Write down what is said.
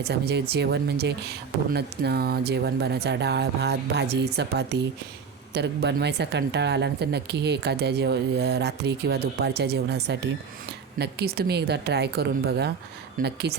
म्हणजे जेवण म्हणजे पूर्ण जेवण बनवायचा, डाळ भात भाजी चपाती. तर बनवायचा कंटाळा आला तर नक्की हे एखाद्या रात्री किंवा दुपारच्या जेवणासाठी नक्कीच तुम्ही एकदा ट्राय करून बघा, नक्कीच.